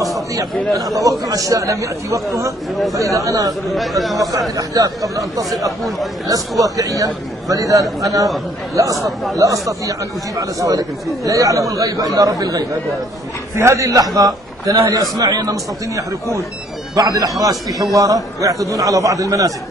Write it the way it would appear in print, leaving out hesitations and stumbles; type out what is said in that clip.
أستطيع أن أتوقع أشياء لم يأتي وقتها، فإذا أنا توقعت الأحداث قبل أن تصل أكون لست واقعيا، فلذا أنا لا أستطيع أن أجيب على سؤالك. لا يعلم الغيب إلا رب الغيب. في هذه اللحظة تناهى لأسماعي أن المستوطنين يحرقون بعض الأحراش في حوارة ويعتدون على بعض المنازل.